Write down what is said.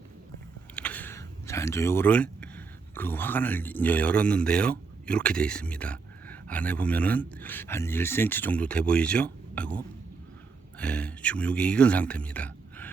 자, 이제 요거를 그 화관을 이제 열었는데요. 이렇게 돼 있습니다. 안에 보면은 한 1cm 정도 돼 보이죠? 아이고, 예, 지금 요게 익은 상태입니다.